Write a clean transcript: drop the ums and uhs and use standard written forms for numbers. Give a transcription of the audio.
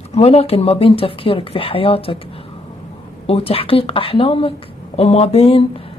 ولكن ما بين تفكيرك في حياتك وتحقيق أحلامك وما بين.